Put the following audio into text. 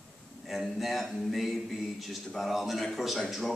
And that may be just about all. And then, of course, I drove.